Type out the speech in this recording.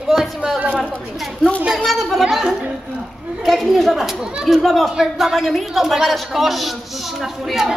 Vou lá em cima lavar contigo. Não tenho nada para lavar. O que é que vinhas lavar? Vinhas lavar os pés, dar banho a mim, então lavar as costas.